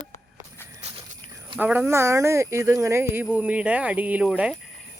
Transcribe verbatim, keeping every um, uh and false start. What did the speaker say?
അവിടെ നിന്നാണ് ഇതിങ്ങനെ ഈ ഭൂമിയുടെ അടിയിലൂടെ.